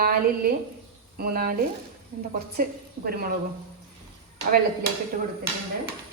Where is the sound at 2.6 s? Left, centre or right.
Right.